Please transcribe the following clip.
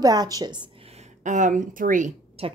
Batches, three.